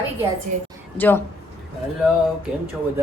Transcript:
આવી ગયા છે. જો. હેલો, કેમ છો બધા?